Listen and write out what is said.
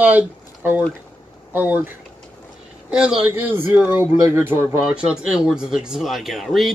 Artwork, artwork, and like is your obligatory product shots and words of things that I cannot read.